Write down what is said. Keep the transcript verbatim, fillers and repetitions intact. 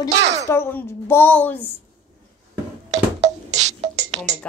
Start with balls. Oh my god.